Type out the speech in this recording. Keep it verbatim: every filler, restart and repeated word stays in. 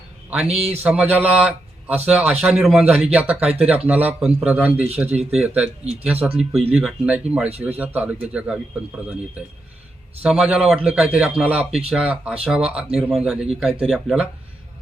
आणि समाजाला असं आशा निर्माण झाली की आता काहीतरी आपणाला पंतप्रधान देशाचे इथे येत आहेत. इतिहासातली पहिली घटना आहे की माळशिरस या तालुक्याच्या गावी पंतप्रधान येत आहेत. समाजाला वाटलं काहीतरी आपणाला अपेक्षा, आशा वा- निर्माण झाली की काहीतरी आपल्याला.